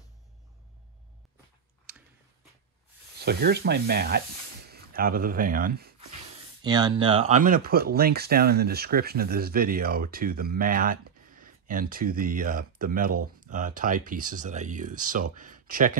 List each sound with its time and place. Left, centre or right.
3.3 s speech: right
6.6 s speech: centre